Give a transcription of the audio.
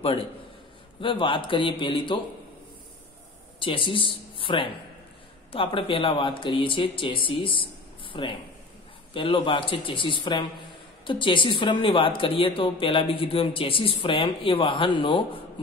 પડે. હવે વાત કરીએ પહેલી તો ચેસિસ ફ્રેમ. તો આપણે પહેલા વાત કરીએ છીએ ચેસિસ ફ્રેમ. પહેલો ભાગ છે ચેસિસ ફ્રેમ. તો ચેસિસ ફ્રેમની વાત કરીએ તો પહેલા બી કીધું એમ, ચેસિસ ફ્રેમ એ વાહનનો